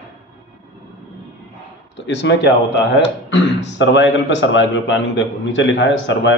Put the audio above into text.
तो इसमें क्या होता है, सर्वाइकल पे सर्वाइकल प्लानिंग, देखो नीचे लिखा है।